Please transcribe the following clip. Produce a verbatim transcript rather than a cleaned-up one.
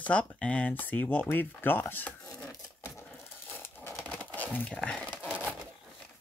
Up and see what we've got. Okay.